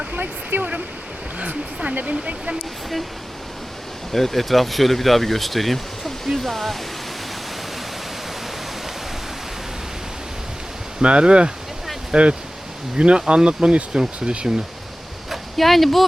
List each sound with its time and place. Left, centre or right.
0.1 s waterfall: right
1.4 s a sound: right
2.0 s speech: right
4.1 s speech: centre
11.0 s speech: right
15.3 s a sound: centre